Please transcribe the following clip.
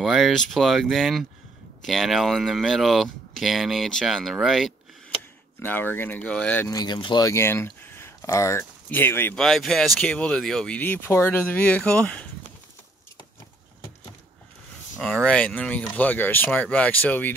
Wires plugged in, CANL in the middle, CANH on the right. Now we're going to go ahead and we can plug in our gateway bypass cable to the OBD port of the vehicle. Alright, and then we can plug our SmartBox OBD